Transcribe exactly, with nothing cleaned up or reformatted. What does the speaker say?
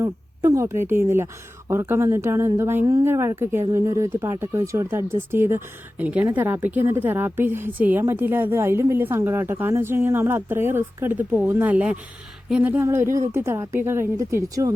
ഒട്ടും കോപ്പറേറ്റ് ചെയ്യുന്നില്ല. ഉറക്കം വന്നിട്ടാണ് എന്തോ ഭയങ്കര വഴക്കൊക്കെ ആയിരുന്നു. പിന്നെ ഒരു വിധത്തിൽ പാട്ടൊക്കെ വെച്ച് കൊടുത്ത് അഡ്ജസ്റ്റ് ചെയ്ത് എനിക്കാണെങ്കിൽ തെറാപ്പിക്ക് എന്നിട്ട് തെറാപ്പി ചെയ്യാൻ പറ്റിയില്ല. അത് അതിലും വലിയ സങ്കടം കേട്ടോ. കാരണം വെച്ച് കഴിഞ്ഞാൽ നമ്മൾ അത്രയും റിസ്ക് എടുത്ത് പോകുന്നതല്ലേ. എന്നിട്ട് നമ്മൾ ഒരു വിധത്തിൽ തെറാപ്പിയൊക്കെ കഴിഞ്ഞിട്ട് തിരിച്ചു വന്നു.